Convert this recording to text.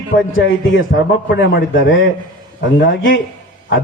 ಪಂಚಾಯಿತಿಗೆ ಸಮರ್ಪಣೆ ಮಾಡಿದ್ದಾರೆ. ಹಂಗಾಗಿ.